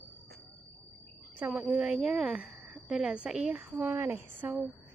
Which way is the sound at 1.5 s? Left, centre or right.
Right.